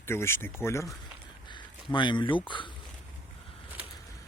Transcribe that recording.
Бутилочний колір. Маємо люк.